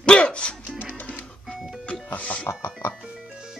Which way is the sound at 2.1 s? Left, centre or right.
Left.